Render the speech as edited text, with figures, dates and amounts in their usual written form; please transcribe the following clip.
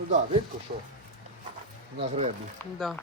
Ну да, видко, що на греблі. Да.